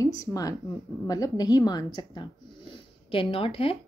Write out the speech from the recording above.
Means मान, मतलब नहीं मान सकता। Can not है।